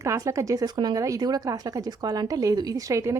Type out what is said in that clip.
క్రాస్లో cut చేసేసుకున్నాం కదా, ఇది కూడా క్రాస్లో కట్ చేసుకోవాలంటే లేదు, ఇది స్ట్రైట్గానే.